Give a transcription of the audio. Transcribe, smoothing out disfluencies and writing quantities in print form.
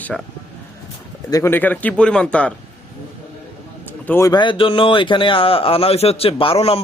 দেখুন এখানে কি পরিমাণ তার। তো ওই ভাইয়ের জন্য এখানে আনা হয়েছে হচ্ছে 12 নাম্বার।